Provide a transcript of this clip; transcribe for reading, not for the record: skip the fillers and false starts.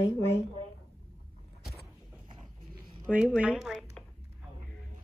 喂喂喂喂。